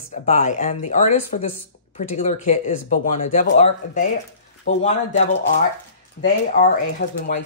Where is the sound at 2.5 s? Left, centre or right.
Left.